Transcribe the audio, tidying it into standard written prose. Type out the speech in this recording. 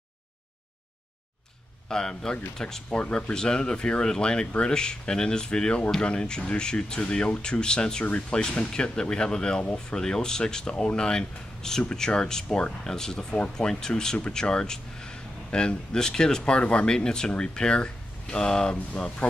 Hi, I'm Doug, your tech support representative here at Atlantic British, and in this video we're going to introduce you to the O2 sensor replacement kit that we have available for the 06 to 09 Supercharged Sport. Now this is the 4.2 Supercharged, and this kit is part of our maintenance and repair program.